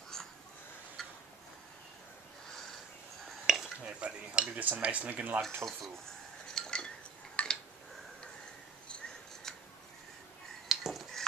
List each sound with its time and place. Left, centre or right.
1.0 s tick-tock: centre
3.3 s dishes: centre
3.8 s speech: centre
5.4 s speech: centre
6.5 s cutlery: centre
7.4 s a sound: left
10.7 s a sound: centre